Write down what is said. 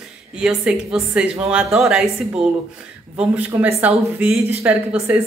E eu sei que vocês vão adorar esse bolo. Vamos começar o vídeo, espero que vocês